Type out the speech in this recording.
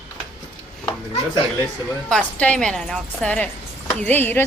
First టైమేనా ఒకసారి ఇదే ఈరోజు.